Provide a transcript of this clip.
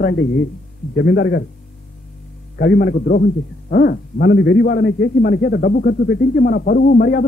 రండి. జమీందారు గారు, కవి మనకు ద్రోహం చేశాడు. మనల్ని వెరివాడనే చేసి మన చేత డబ్బు ఖర్చు పెట్టించి మన పరువు మర్యాద.